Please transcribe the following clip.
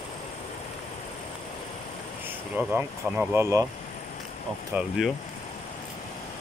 Şuradan kanallarla aktarılıyor.